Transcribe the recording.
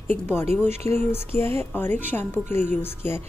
एक body wash के लिए यूज़ किया है और एक शैम्पू के लिए यूज़ किया है।